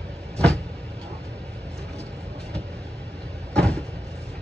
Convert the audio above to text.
(no speech)